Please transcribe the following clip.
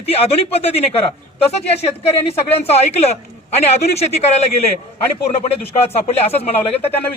आधुनिक पद्धतीने करा. तसंच या शेतकऱ्यांनी सगळ्यांचं ऐकलं आणि आधुनिक शेती करायला गेले आणि पूर्णपणे दुष्काळात सापडले असंच म्हणावं लागेल. तर त्यांना.